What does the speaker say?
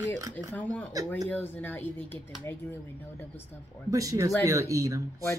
If I want Oreos, then I'll either get the regular with no double stuff or But she'll still eat them. Or